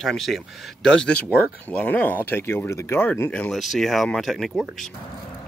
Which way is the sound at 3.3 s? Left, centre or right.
Centre.